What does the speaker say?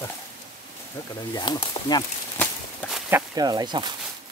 Rất là đơn giản luôn, nhanh, cắt cái là lấy xong.